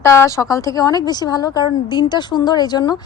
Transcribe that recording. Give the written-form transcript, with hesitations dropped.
সকাল থেকে অনেক বেশি ভালো, কারণ দিনটা সুন্দর এই জন্য।